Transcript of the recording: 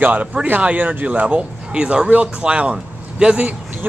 Got a pretty high energy level. He's a real clown. Dezzie, you